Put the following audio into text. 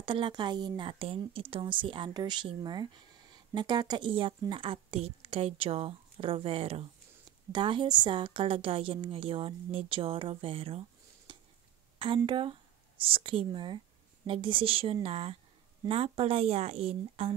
Talakayin natin itong si Andrew Schimmer, nakakaiyak na update kay Jho Rovero. Dahil sa kalagayan ngayon ni Jho Rovero, Andrew Schimmer nagdesisyon na na palayain ang